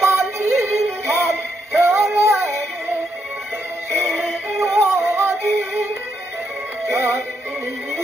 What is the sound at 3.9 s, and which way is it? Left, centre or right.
Music, right.